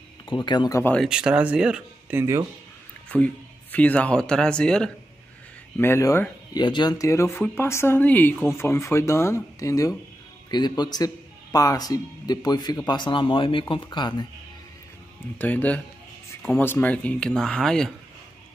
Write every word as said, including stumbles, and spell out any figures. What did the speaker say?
Coloquei no cavalete traseiro, entendeu? Fui, fiz a roda traseira melhor e a dianteira eu fui passando aí, conforme foi dando, entendeu? Porque depois que você passa e depois fica passando a mão é meio complicado, né? Então ainda ficou umas marquinhas aqui na raia.